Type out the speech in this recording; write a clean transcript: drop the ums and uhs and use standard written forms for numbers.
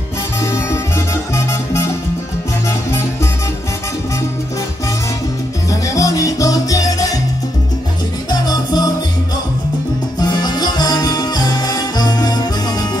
Mira qué bonito tiene la chinita los ojitos. Cuando la niña.